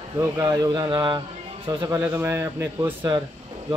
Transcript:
लोगों का योगदान रहा। सबसे पहले तो मैं अपने कोच सर जो।